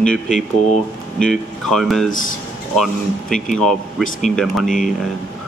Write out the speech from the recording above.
New people, newcomers on thinking of risking their money and